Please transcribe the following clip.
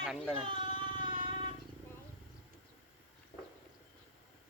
หันตัวนี้